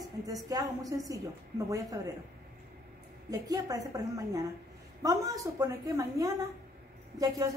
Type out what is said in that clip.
Entonces, ¿qué hago? Muy sencillo, me voy a febrero. Y aquí aparece, por ejemplo, mañana. Vamos a suponer que mañana ya quiero hacer